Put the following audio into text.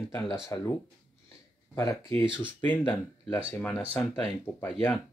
La salud para que suspendan la Semana Santa en Popayán.